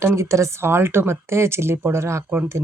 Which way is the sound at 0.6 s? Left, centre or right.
Right.